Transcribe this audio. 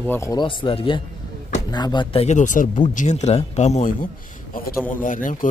Bor xolos sizlarga navbatdagi, do'stlar, bu Gentra, по-моему, orqa tomonlarini ham.